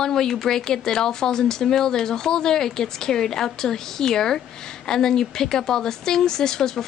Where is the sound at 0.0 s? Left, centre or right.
Centre.